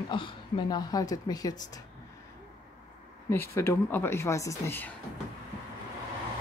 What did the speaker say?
Ach, Männer, haltet mich jetzt nicht für dumm, aber ich weiß es nicht.